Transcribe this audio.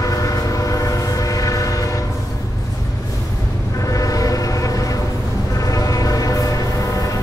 (no speech)